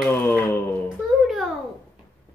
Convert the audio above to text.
Pluto.